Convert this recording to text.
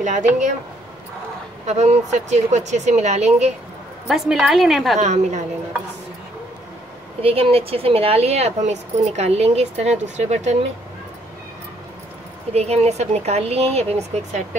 मिला देंगे हम। अब हम सब चीज़ों को अच्छे से मिला लेंगे। बस मिला लेना है भाभी? हाँ, मिला लेना बस। देखिए हमने अच्छे से मिला लिया है। अब हम इसको निकाल लेंगे इस तरह दूसरे बर्तन में। ये देखिए हमने सब निकाल लिए हैं। अब हम इसको एक साइड पे।